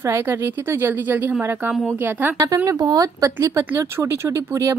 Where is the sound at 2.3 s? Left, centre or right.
Right.